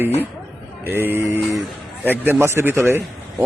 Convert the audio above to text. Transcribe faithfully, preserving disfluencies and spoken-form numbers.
এই এক দেড় মাসের ভিতরে।